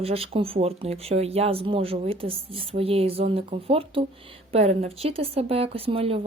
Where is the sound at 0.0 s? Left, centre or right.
Right.